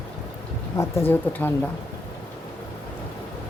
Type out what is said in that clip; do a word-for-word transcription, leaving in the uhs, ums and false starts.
ভাতটা যেহেতু ঠান্ডা।